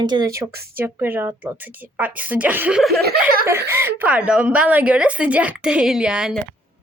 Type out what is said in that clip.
Bence de çok sıcak ve rahatlatıcı. Ay, sıcak. Pardon, bana göre sıcak değil yani.